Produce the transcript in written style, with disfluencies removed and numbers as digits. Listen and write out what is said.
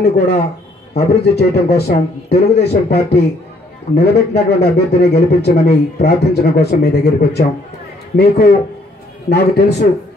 కూడా అభివృద్ధి చేయటం కోసం తెలుగుదేశం పార్టీ నిలబెట్టినటువంటి అభ్యర్థిని గెలిపించమని ప్రార్థించడం కోసం మీ దగ్గరికి వచ్చాం. మీకు నాకు తెలుసు.